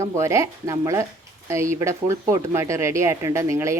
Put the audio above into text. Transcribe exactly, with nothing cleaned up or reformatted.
പോരെ, നമ്മൾ ഇവിടെ ഫുൾ പോട്ടുമായിട്ട് റെഡി ആയിട്ടുണ്ട്. നിങ്ങൾ.